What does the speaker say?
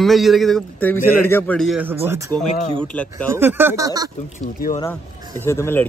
मैं ये कि देखो तेरे पीछे लड़कियां पड़ी है बहुत। सबको मैं क्यूट लगता हूँ और तुम चूती हो ना, इसलिए तुम्हें।